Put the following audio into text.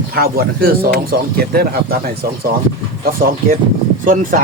พาบวชคือ227เด้อนะครับตัดให้22กับ27ส่วน